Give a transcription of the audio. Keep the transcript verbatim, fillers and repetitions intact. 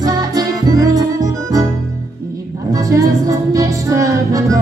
I Prumu. I babcia znów mieszka we.